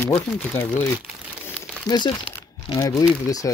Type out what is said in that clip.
Working because I really miss it. And I believe this